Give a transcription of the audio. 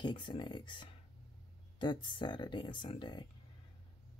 Cakes and eggs. That's Saturday and Sunday.